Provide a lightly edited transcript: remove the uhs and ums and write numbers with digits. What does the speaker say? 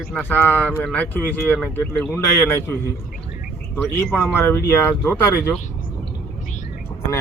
રીતના સા અમે નાખવી છે અને કેટલી ઊંડાઈએ નાખ્યું છે, તો એ પણ અમારા વિડીયા જોતા રહેજો. અને